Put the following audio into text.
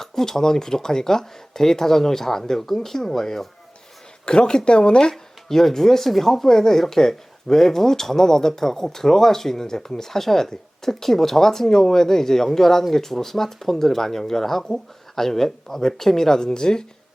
자꾸 전원이 부족하니까 데이터 전송이 잘 안 되고 끊기는 거예요. 그렇기 때문에 이런 USB 허브에는 이렇게 외부 전원 어댑터가 꼭 들어갈 수 있는 제품을 사셔야 돼요. 특히 뭐 저 같은 경우에는 이제 연결하는 게 주로 스마트폰들을 많이 연결을 하고, 아니면 웹캠이라든지.